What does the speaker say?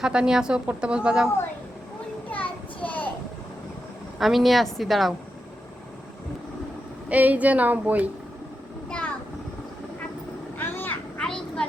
খাতা নিয়ে আসো, পড়তে বসবা, যাও। আমি নিয়ে আসছি, দাঁড়াও। এই যে নাও বই। দাও, আমি আরেকবার।